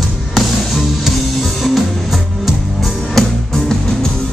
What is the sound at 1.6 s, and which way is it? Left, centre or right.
Music, centre.